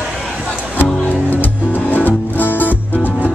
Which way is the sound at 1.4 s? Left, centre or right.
Left.